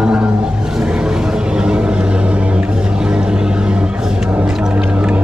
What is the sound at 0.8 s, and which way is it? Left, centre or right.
Vehicle, centre.